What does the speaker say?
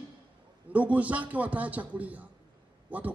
Ndugu zake wataacha kulia.